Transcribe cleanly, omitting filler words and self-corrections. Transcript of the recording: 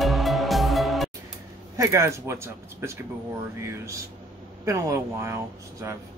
Hey guys, what's up? It's Biscuit Boo Horror Reviews. Been a little while since I've